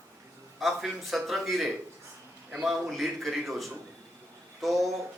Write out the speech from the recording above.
આ ફિલ્મ સતરંગી રે, એમાં હું લીડ કરી રહ્યો છું. તો.